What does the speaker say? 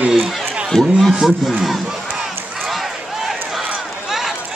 Ram first down.